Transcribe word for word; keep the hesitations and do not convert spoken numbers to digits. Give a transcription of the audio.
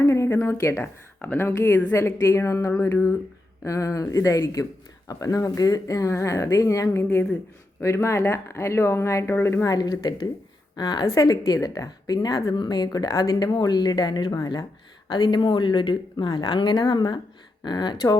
അങ്ങനെയൊക്കെ നോക്കിയേട്ടാ. അപ്പം നമുക്ക് ഏത് സെലക്ട് ചെയ്യണമെന്നുള്ളൊരു ഇതായിരിക്കും. അപ്പം നമുക്ക് അത് കഴിഞ്ഞ് അങ്ങനെ എന്ത് ചെയ്ത് ഒരു മാല, ലോങ് ആയിട്ടുള്ളൊരു മാല എടുത്തിട്ട് അത് സെലക്ട് ചെയ്തിട്ടാ. പിന്നെ അത് മേക്കൂടെ അതിന്റെ മുകളിലിടാനൊരു മാല, അതിന്റെ മുകളിലൊരു മാല, അങ്ങനെ നമ്മൾ ചോ.